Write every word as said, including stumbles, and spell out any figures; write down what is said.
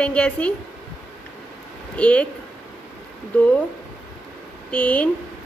ऐसी एक, दो, तीन।